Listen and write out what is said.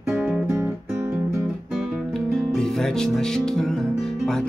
Pivete na esquina,